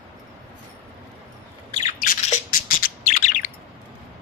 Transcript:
(no speech)